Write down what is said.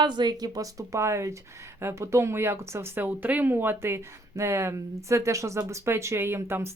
Які поступають, по тому, як це все утримувати. Це те, що забезпечує їм там.